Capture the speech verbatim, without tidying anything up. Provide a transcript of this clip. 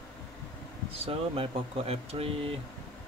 So my Poco F three.